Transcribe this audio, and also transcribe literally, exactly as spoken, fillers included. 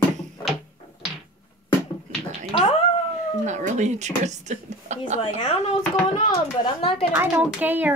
Nice. Oh! Not really interested. He's like, I don't know what's going on, but I'm not gonna I don't care.